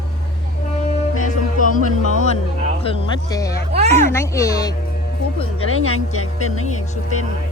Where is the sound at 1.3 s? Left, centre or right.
Left.